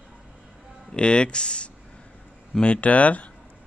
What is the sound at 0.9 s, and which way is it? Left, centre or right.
Speech, centre.